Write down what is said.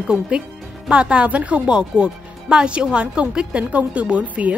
Công kích. Bà ta vẫn không bỏ cuộc, bà triệu hoán công kích tấn công từ bốn phía.